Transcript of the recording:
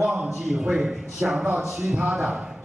忘记，会想到其他的。